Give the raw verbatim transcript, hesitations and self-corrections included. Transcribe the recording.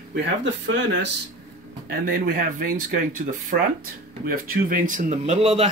We have the furnace, and then we have vents going to the front. We have two vents in the middle of the